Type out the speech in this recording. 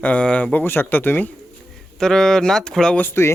बघू शकता तुम्ही. तर नाथखुळा वस्तू आहे.